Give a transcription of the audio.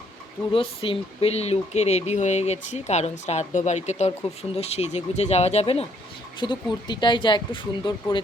পুরো সিম্পল লুকে রেডি হয়ে গেছি, কারণ শ্রাদ্ধ বাড়িতে তো আর খুব সুন্দর সেজে গুজে যাওয়া যাবে না। শুধু কুর্তিটাই যা একটু সুন্দর করে।